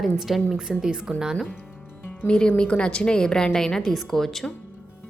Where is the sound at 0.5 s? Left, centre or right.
Centre.